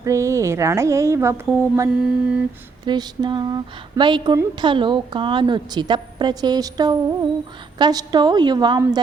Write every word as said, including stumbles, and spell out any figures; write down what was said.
ప్రేరణయైవ Bhuman. Krishna వైకుంఠలోకానుచిత ప్రచేష్టౌ కష్టౌ యువాం.